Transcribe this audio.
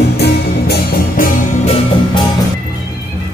(no speech)